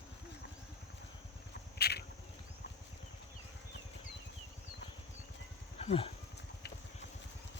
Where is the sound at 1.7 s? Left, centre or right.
Left.